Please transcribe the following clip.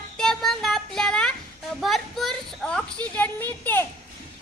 ते मग आपल्याला भरपूर ऑक्सिजन मिळते.